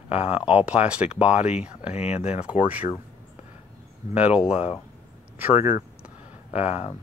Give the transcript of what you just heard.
All plastic body, and then of course your metal trigger.